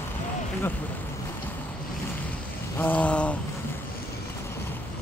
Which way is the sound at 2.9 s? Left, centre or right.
Left.